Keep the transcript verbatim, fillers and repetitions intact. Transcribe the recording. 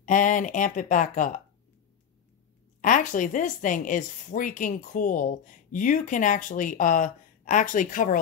And amp it back up. Actually, this thing is freaking cool. You can actually, uh, actually cover